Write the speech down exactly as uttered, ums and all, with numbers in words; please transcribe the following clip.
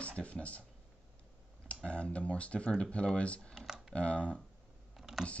Stiffness. And the more stiffer the pillow is, uh, you see.